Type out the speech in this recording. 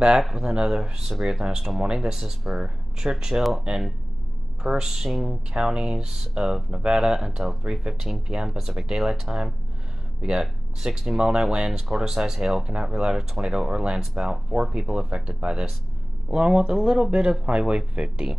Back with another severe thunderstorm warning. This is for Churchill and Pershing counties of Nevada until 3:15 p.m. Pacific Daylight Time. We got 60 mile an hour winds, quarter-size hail, cannot rule out a tornado or landspout. 4 people affected by this, along with a little bit of Highway 50.